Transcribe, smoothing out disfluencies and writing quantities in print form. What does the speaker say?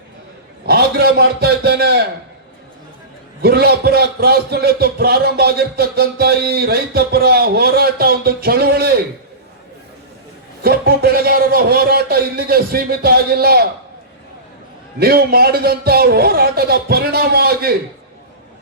ಆಗ್ರಹ ಮಾಡ್ತಾ ಇದ್ದೇನೆ. ಗುರ್ಲಾಪುರ ಕ್ರಾಸ್ ನಲ್ಲಿ ಪ್ರಾರಂಭ ಆಗಿರ್ತಕ್ಕಂಥ ಈ ರೈತ ಪರ ಹೋರಾಟ ಒಂದು ಚಳುವಳಿ, ಕಬ್ಬು ಬೆಳೆಗಾರರ ಹೋರಾಟ ಇಲ್ಲಿಗೆ ಸೀಮಿತ ಆಗಿಲ್ಲ. ನೀವು ಮಾಡಿದಂತ ಹೋರಾಟದ ಪರಿಣಾಮವಾಗಿ.